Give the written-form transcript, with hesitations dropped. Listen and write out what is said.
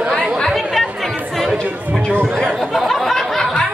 I think that's Dickinson. But you're over there.